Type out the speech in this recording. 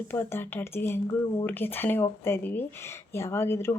ಸ್ವಲ್ಪ ಹೊತ್ತು ಆಟ ಆಡ್ತೀವಿ. ಹೆಂಗೂ ಊರಿಗೆ ತಾನೇ ಹೋಗ್ತಾಯಿದ್ದೀವಿ, ಯಾವಾಗಿದ್ರೂ.